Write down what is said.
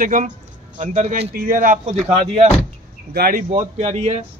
से कम अंदर का इंटीरियर आपको दिखा दिया, गाड़ी बहुत प्यारी है।